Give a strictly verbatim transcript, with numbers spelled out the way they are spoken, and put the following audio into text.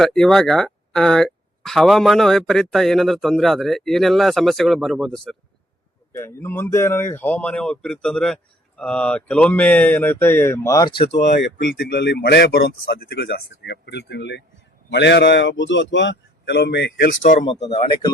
ಇವಾಗ ಆ, ಹವಾಮಾನ ವೈಪರೀತ್ಯ ಏನಾದ್ರು ತೊಂದರೆ ಆದ್ರೆ ಏನೆಲ್ಲಾ ಸಮಸ್ಯೆಗಳು ಬರ್ಬೋದು ಸರ್? ಓಕೆ, ಇನ್ನು ಮುಂದೆ ನನಗೆ ಹವಾಮಾನ ವೈಪರೀತ್ಯ ಅಂದ್ರೆ ಆ, ಕೆಲವೊಮ್ಮೆ ಏನಾಗುತ್ತೆ, ಮಾರ್ಚ್ ಅಥವಾ ಏಪ್ರಿಲ್ ತಿಂಗಳಲ್ಲಿ ಮಳೆ ಬರುವಂತ ಸಾಧ್ಯತೆಗಳು ಜಾಸ್ತಿ ಇದೆ. ಏಪ್ರಿಲ್ ತಿಂಗಳಲ್ಲಿ ಮಳೆ ಆಗ್ಬೋದು ಅಥವಾ ಕೆಲವೊಮ್ಮೆ ಹೇಲ್ ಸ್ಟಾರ್ಮ್ ಅಂತಂದ್ರೆ ಆಣೆಕಲ್ಲು.